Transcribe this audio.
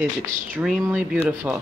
Is extremely beautiful.